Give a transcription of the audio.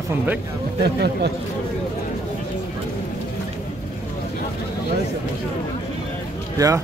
Von weg. Ja.